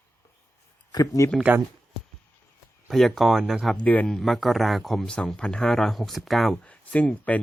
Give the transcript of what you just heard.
คลิปนี้เป็นการ พยากรณ์นะครับ เดือนมกราคม 2569 ซึ่งเป็น